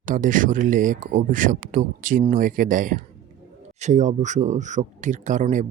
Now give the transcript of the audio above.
তাদের শরীরে এক অভিশপ্ত চিহ্ন এঁকে দেয়। সেই অবশক্তির কারণে।